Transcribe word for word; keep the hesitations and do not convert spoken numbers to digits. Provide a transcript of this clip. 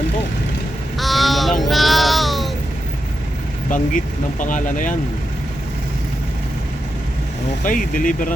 Po. Oh, na lang no! Banggit ng pangalan na yan. Okay, deliver.